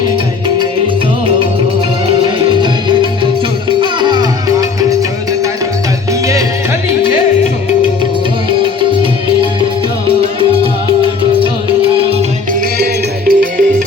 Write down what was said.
ગલીએ સોર. જય જય રણછોડ, આહા, માખણ ચોર તારો ગલીએ ગલીએ સોર. ચોર માખણ ચોર તારો ગલીએ ગલીએ.